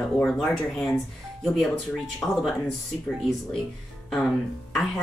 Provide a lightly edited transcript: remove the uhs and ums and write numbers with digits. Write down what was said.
Or larger hands, you'll be able to reach all the buttons super easily. I